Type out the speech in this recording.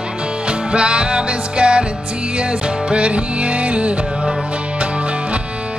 Bobby's got ideas, but he ain't alone.